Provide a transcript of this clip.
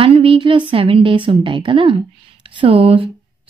One వీక్లో 7 days ఉంటాయి కదా. సో